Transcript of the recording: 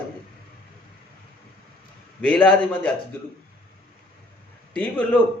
వేలాది మంది అతిథులు. టీవీలో.